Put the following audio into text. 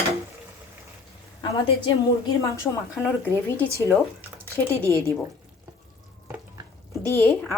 আমাদের যে মুরগির মাংস মাখানোর গ্রেভিটি ছিল সেটি দিয়ে দিব। দিয়ে।